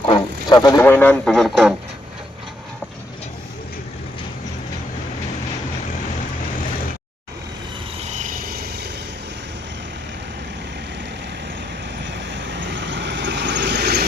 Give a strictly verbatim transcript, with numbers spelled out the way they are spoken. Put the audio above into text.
কোন ছাতা নেন টিকিট কোন।